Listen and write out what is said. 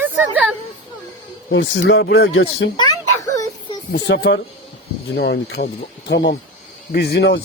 Hırsızım. Hırsızlar buraya geçsin. Ben de hırsız. Bu sefer yine aynı kadro. Tamam. Biz yine.